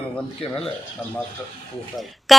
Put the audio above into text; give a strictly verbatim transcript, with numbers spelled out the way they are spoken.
ನಂಬಿಕೆ ಮೇಲೆ ನನ್ನ ಮಾತು ಮುಗಿಸ್ತಾ ಇದ್ದೀನಿ.